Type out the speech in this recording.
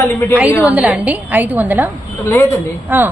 Limited. 500 అండి, 500. లేదండి.